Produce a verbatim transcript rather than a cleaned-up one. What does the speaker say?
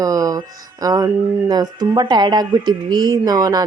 ತುಂಬ ಟಯರ್ಡ್ ಆಗಿಬಿಟ್ಟಿದ್ವಿ ನಾವು.